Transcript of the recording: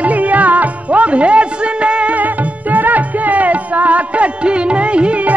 लिया ओ भेष ने, तेरा कैसा कठिन हिया।